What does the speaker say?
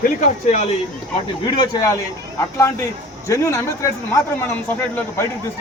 Telecast చేయాలి, వాటిని video చేయాలి. అట్లాంటి జెన్యున్ అంబేద్కరైట్స్ మాత్రం మనం సొసైటీలోకి బయటకు తీసుకు.